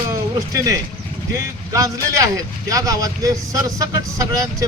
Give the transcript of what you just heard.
वृष्टीने जे गांजलेले आहेत त्या गावातले सरसकट सगळ्यांचे.